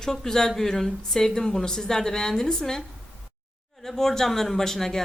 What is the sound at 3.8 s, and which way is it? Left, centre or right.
A woman's voice, centre.